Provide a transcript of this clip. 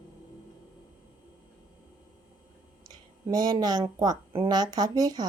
แม่นางกวักนะคะพี่ค่ะ